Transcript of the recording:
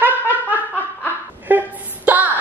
Stop!